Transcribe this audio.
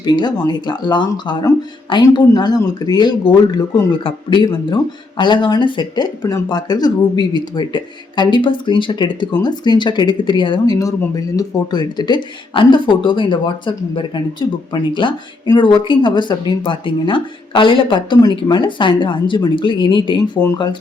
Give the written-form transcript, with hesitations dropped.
ஷிப்பிங்கில் வாங்கிக்கலாம். லாங் ஹாரம், ஐம்பொன்னால உங்களுக்கு real gold லுக்கு உங்களுக்கு அப்படியே வந்துடும். அழகான செட்டு. இப்போ நம்ம பார்க்குறது Ruby with white. கண்டிப்பாக ஸ்க்ரீன்ஷாட் எடுத்துக்கோங்க. ஸ்க்ரீன்ஷாட் எடுக்க தெரியாதவங்க இன்னொரு மொபைல்லேருந்து ஃபோட்டோ எடுத்துகிட்டு அந்த ஃபோட்டோவை இந்த வாட்ஸ்அப் நம்பருக்கு அனுப்பிச்சு புக் பண்ணிக்கலாம். எங்களோட ஒர்க்கிங் ஹவர்ஸ் அப்படின்னு பார்த்தீங்கன்னா காலையில் 10 மணிக்கு மேலே சாயந்தரம் 5 மணிக்குள்ளே any time phone calls.